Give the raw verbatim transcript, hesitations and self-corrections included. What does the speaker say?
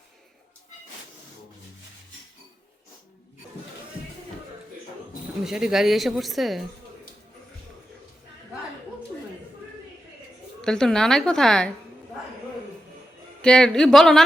মিশারি গাড়ি এসে পড়ছে। তাহলে তোর নানাই কোথায়? কে বলো না।